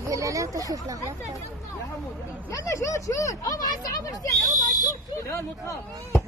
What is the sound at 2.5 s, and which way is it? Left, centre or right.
Speech, left.